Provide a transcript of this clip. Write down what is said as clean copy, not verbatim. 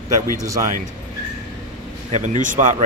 That we designed. Have a new spot right.